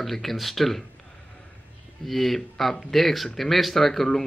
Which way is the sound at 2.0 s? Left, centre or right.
Centre.